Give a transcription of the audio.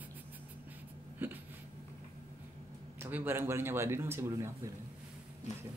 Tapi barang-barangnya Pak Din masih belum diambil ya.